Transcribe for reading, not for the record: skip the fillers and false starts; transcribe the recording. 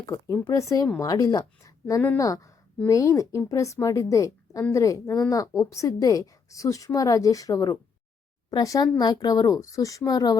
ಇಂಪ್ರೆಸ್ಸೇ ಮಾಡಿಲ್ಲ. ನನ್ನನ್ನು main Impress ಮಾಡಿದ್ದೆ ಅಂದರೆ, ನನ್ನನ್ನು ಒಪ್ಪಿಸಿದ್ದೇ ಸುಷ್ಮಾ ರಾಜೇಶ್ರವರು. ಪ್ರಶಾಂತ್ ನಾಯ್ಕ್ರವರು ಸುಷ್ಮಾರವರ.